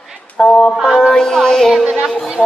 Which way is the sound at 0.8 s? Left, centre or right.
Centre.